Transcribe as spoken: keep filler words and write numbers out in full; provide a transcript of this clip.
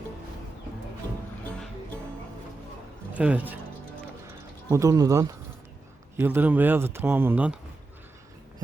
Evet. Mudurnu'dan Yıldırım Beyazıt tamamından.